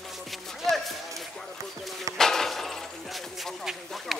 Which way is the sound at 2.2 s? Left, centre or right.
Centre.